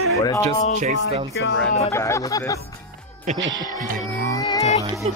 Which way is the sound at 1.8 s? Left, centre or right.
Centre.